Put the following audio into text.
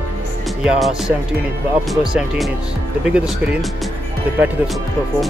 یا 17 inch, but I prefer 17 inch. The bigger the screen, the better the performance.